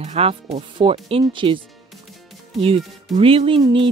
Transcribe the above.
or 4 inches, you really need